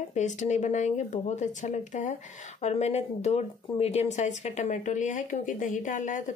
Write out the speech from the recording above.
Paste नहीं बनाएंगे, बहुत अच्छा लगता है। और मैंने 2 मीडियम साइज़ का टमाटो लिया है, क्योंकि दही डाला है तो।